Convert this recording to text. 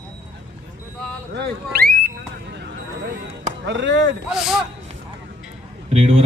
रेडवर.